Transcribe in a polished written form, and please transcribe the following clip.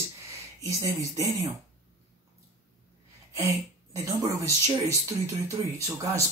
His name is Daniel. And the number of his chair is 333. So God's